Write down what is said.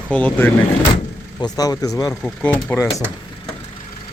Холодильник. Поставити зверху компресор.